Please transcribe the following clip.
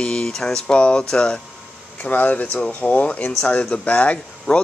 The tennis ball to come out of its little hole inside of the bag. Roll.